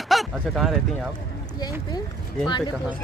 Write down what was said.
अच्छा, कहाँ रहती हैं आप? यहीं पे। यहीं पे कहाँ?